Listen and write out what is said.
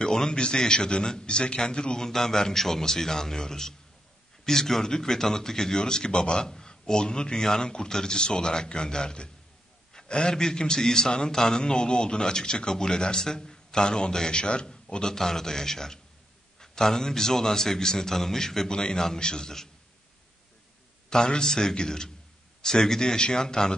Ve onun bizde yaşadığını bize kendi ruhundan vermiş olmasıyla anlıyoruz. Biz gördük ve tanıklık ediyoruz ki Baba, oğlunu dünyanın kurtarıcısı olarak gönderdi. Eğer bir kimse İsa'nın Tanrı'nın oğlu olduğunu açıkça kabul ederse, Tanrı onda yaşar, o da Tanrı'da yaşar. Tanrı'nın bize olan sevgisini tanımış ve buna inanmışızdır. Tanrı sevgidir. Sevgide yaşayan Tanrı'da